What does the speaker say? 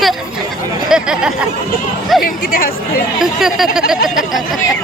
किती हसते.